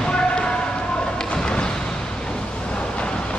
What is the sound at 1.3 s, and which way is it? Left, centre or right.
Thump, left.